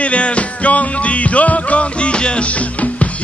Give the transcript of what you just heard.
Wiesz, skąd i dokąd idziesz.